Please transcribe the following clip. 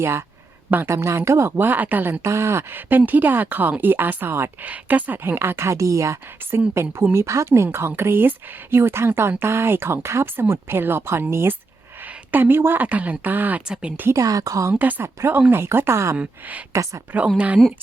ย บางตำนานก็บอกว่าอตาลันตาเป็นธิดาของอีอาซอดกษัตริย์แห่งอาคาเดีย ซึ่งเป็นภูมิภาคหนึ่งของกรีซ อยู่ทางตอนใต้ของคาบสมุทรเพโลพอนนิส แต่ไม่ว่าอตาลันตาจะเป็นธิดาของกษัตริย์พระองค์ไหนก็ตาม กษัตริย์พระองค์นั้น